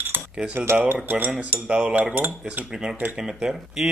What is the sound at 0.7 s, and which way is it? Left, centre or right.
Speech, right.